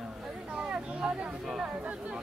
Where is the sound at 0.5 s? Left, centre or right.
Right.